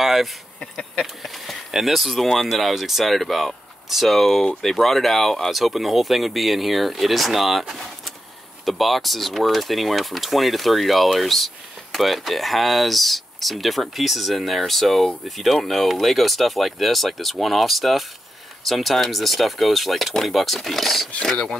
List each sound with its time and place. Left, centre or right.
0.0 s a sound: centre
0.6 s speech: centre
1.2 s speech: centre